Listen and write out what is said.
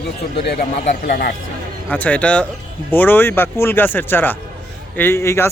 বছর ধরে এটা মাদার প্ল্যান আসছে। আচ্ছা, এটা বড়ই বা কুল গাছের চারা। এই গাছ।